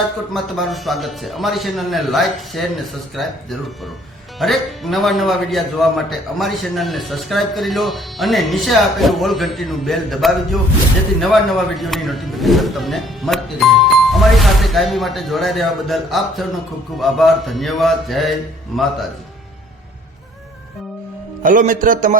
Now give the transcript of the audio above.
રાજકોટમાં તમારું સ્વાગત છે. અમારી ચેનલને લાઇક, શેર અને સબસ્ક્રાઇબ જરૂર કરો. હરેક નવા નવા વિડીયો જોવા માટે અમારી ચેનલને સબસ્ક્રાઇબ કરી લો અને નીચે આપેલું ઓલ ઘંટીનું બેલ દબાવી દો, જેથી નવા નવા વિડીયોની નોટિફિકેશન તમને મળતી રહે. અમારી સાથે કાયમી માટે જોડાઈ રહેવા બદલ આપ સૌનો ખૂબ ખૂબ આભાર, ધન્યવાદ. જય માતાજી. હલો મિત્ર, તમારું.